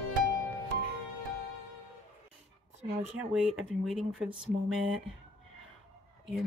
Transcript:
So I can't wait. I've been waiting for this moment.